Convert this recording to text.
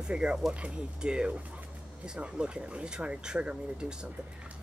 Figure out what can he do. He's not looking at me. He's trying to trigger me to do something.